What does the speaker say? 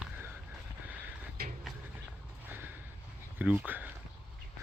Крюк.